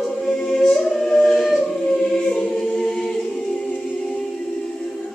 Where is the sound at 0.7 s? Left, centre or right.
Centre.